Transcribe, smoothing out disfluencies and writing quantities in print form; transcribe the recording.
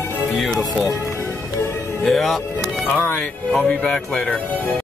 Beautiful. Yeah. All right, I'll be back later.